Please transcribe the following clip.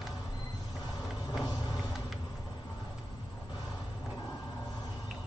(no speech)